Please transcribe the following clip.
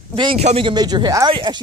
Becoming a major hit. I already actually.